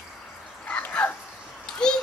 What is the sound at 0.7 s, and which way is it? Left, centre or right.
Dog, centre.